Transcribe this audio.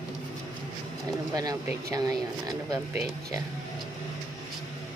Ano ba ng petsa ngayon? Ano ba ang petsa?